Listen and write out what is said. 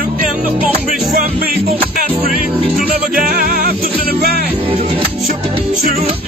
In the only from me, oh, and free. You'll never get to the back. Sure.